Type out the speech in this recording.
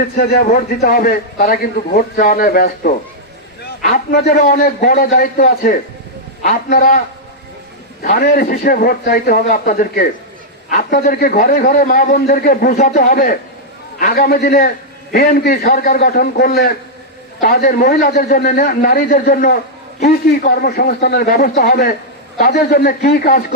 দিচ্ছে যে ভোট দিতে হবে, তারা কিন্তু ভোট চাওয়ানোয় ব্যস্ত। আপনাদেরও অনেক বড় দায়িত্ব আছে। আপনারা ধানের শীষে ভোট চাইতে হবে আপনাদেরকে। আপনাদেরকে ঘরে ঘরে মা বোনদেরকে বোঝাতে হবে আগামী দিনে বিএনপি সরকার গঠন করলে তাদের মহিলাদের জন্য, নারীদের জন্য কি কি কর্মসংস্থানের ব্যবস্থা হবে, তাদের জন্য কি কাজ।